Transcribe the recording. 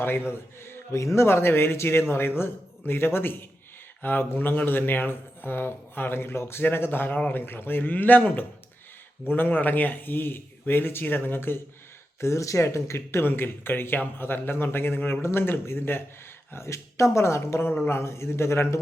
പറയുന്നത്. അപ്പോൾ ഇന്ന് പറഞ്ഞ വേലിച്ചീര എന്ന് പറയുന്നത് നിരവധി ഗുണങ്ങൾ തന്നെയാണ് അടങ്ങിയിട്ടുള്ളത്. ഓക്സിജനൊക്കെ ധാരാളം അടങ്ങിയിട്ടുള്ളത്. അപ്പോൾ എല്ലാം കൊണ്ടും ഗുണങ്ങളടങ്ങിയ ഈ വേലിച്ചീര നിങ്ങൾക്ക് തീർച്ചയായിട്ടും കിട്ടുമെങ്കിൽ കഴിക്കാം. അതല്ലെന്നുണ്ടെങ്കിൽ നിങ്ങൾ എവിടുന്നെങ്കിലും ഇതിന്റെ ഇഷ്ടം പോലെ നാട്ടിൻപുറങ്ങളിലുള്ളതാണ് ഇതിന്റെ 2.